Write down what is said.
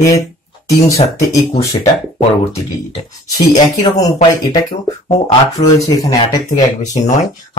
3 7 21, এটা পরবর্তী ডিজিট। সেই একই রকম উপায় এটাকেও 8 রয়েছে, এখানে 8-এর থেকে 1 বেশি 9।